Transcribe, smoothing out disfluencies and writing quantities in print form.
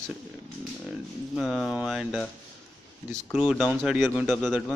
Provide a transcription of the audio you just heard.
And the screw downside you are going to observe that one.